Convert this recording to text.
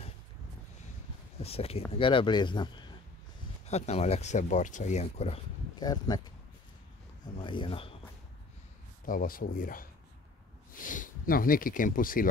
Össze kéne gerebléznem. Hát nem a legszebb arca ilyenkor a kertnek, de már jön a tavasz újra. Na, Nikikém, puszilak.